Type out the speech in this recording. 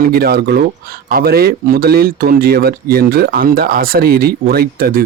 காண்கிறார்களோ அவரே முதலில் தோன்றியவர் என்று அந்த அசரீரி உரைத்தது.